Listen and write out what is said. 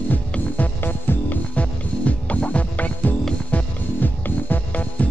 (no speech)